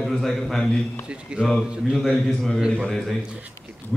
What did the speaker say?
It was like a family. र मिलन दाइले केही समय अगाडि भने चाहिँ।